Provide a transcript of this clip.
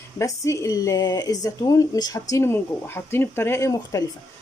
بس الزيتون مش حاطينه من جوه، حاطينه بطريقة مختلفة.